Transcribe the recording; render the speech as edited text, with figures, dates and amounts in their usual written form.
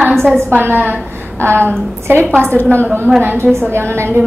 Answers பண்ண celeb பாஸ்டருக்கு நம்ம ரொம்ப நன்றி சொல்லி ஆகணும். நன்றி.